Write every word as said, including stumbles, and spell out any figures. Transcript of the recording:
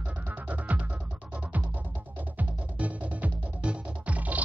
(no speech)